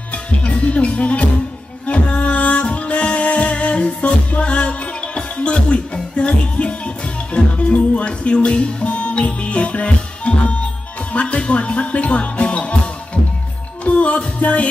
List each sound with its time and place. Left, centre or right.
0.1 s music: left